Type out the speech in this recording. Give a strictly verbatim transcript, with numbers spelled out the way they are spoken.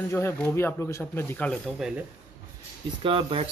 जो है वो भी आप लोगों के साथ मैं दिखा लेता हूँ पहले। इसका बैक।